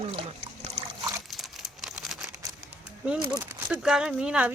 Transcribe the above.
நம்ம மீன் புட்டுக்காக மீன்.